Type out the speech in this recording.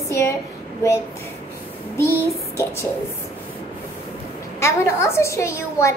Year with these sketches. I want to also show you what